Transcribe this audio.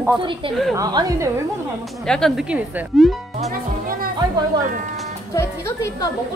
목소리 때문에. 아니 근데 외모도 닮았어요. 약간 느낌 있어요. 아이고 아이고 아이고. 저희 디저트 이따 먹고.